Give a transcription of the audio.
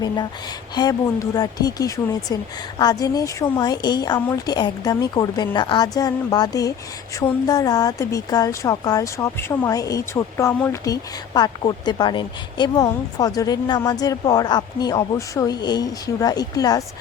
না। হ্যাঁ বন্ধুরা, ঠিকই শুনেছেন, আজানের সময় এই আমলটি একদমই করবেন না। আজান বাদে সন্ধ্যা, রাত, বিকাল, সকাল সব সময় এই ছোট্ট আমলটি পাঠ করতে পারেন এবং ফজরের নামাজের পর আপনি অবশ্যই এই সূরা ইখলাস।